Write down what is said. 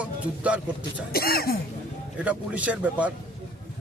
জোরদার করতে চায়, এটা পুলিশের ব্যাপার।